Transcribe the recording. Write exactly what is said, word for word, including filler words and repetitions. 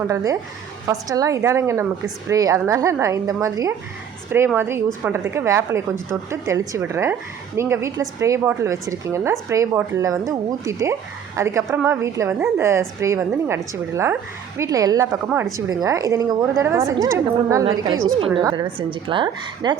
பண்ணுறது? ஃபஸ்ட்டெல்லாம் இதானுங்க நமக்கு ஸ்ப்ரே. அதனால் நான் இந்த மாதிரியே ஸ்ப்ரே மாதிரி யூஸ் பண்ணுறதுக்கு வேப்பிலை கொஞ்சம் தொட்டு தெளித்து விடுறேன். நீங்கள் வீட்டில் ஸ்ப்ரே பாட்டில் வச்சுருக்கீங்கன்னா ஸ்ப்ரே பாட்டிலில் வந்து ஊற்றிட்டு அதுக்கப்புறமா வீட்டில் வந்து அந்த ஸ்ப்ரே வந்து நீங்கள் அடித்து விடலாம். வீட்டில் எல்லா பக்கமும் அடித்து விடுங்க. இதை நீங்கள் ஒரு தடவை செஞ்சுட்டு மூணு நாள் வரைக்கும் யூஸ் பண்ணலாம். தடவை செஞ்சுக்கலாம்.